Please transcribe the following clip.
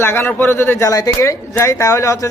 লাগানোর পরে যদি জ্বালাই থেকে যায় তাহলে হচ্ছে।